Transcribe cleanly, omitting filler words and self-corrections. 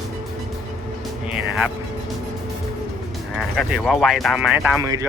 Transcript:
นี่นะครับ ก็ถือว่าไวตามไม้ตามมือ